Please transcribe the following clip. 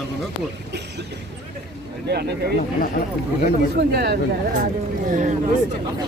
కోరుతున్నాను.